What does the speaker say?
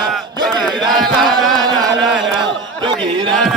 जोगीरा सारा रा रा रा जोगीरा।